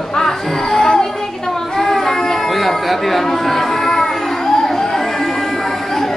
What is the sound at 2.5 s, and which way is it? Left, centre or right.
Chatter, centre.